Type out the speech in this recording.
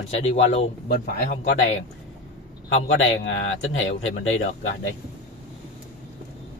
Mình sẽ đi qua luôn, bên phải không có đèn, không có đèn tín hiệu thì mình đi được rồi đi.